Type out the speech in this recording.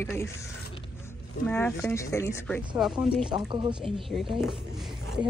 Guys, I finished setting spray. So I found these alcohols in here, guys. They